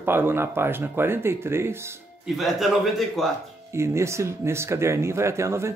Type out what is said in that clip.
Parou na página 43. E vai até 94. E nesse caderninho vai até a 94.